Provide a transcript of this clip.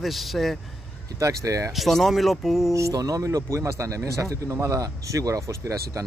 Κοιτάξτε, στον όμιλο που ήμασταν εμείς, σε αυτή την ομάδα σίγουρα ο Φωστήρας ήταν.